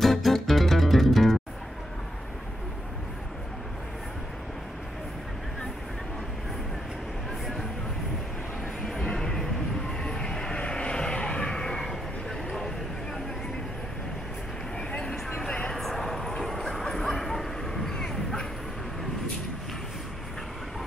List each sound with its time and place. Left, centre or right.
0.0 s music: centre
8.8 s music: centre
9.4 s vehicle: centre
12.4 s a sound: centre
14.8 s a sound: centre
15.7 s bow-wow: centre